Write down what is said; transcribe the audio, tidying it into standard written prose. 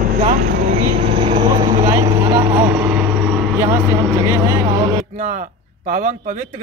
ग्राम खगौनी, post मिलाइन, थाना और यहाँ से हम चले हैं और इतना पावन पवित्र।